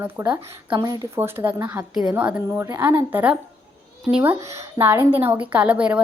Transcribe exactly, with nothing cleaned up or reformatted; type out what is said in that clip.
ಅನ್ನೋದು ಕೂಡ ಕಮ್ಯುನಿಟಿ ಪೋಸ್ಟ್ದಾಗ ನಾ ಹಾಕಿದೇನು, ಅದನ್ನು ನೋಡಿರಿ. ಆನಂತರ ನೀವು ನಾಳಿನ ದಿನ ಹೋಗಿ ಕಾಲಭೈರವ.